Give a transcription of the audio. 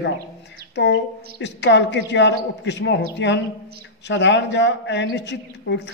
तो इस काल के चार उपकिस्में होती हैं। साधारण या अनिश्चित।